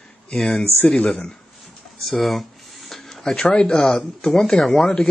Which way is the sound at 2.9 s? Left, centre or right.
Centre.